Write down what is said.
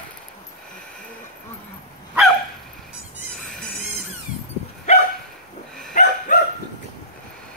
(no speech)